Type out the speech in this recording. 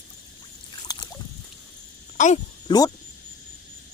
เอ้าหลุด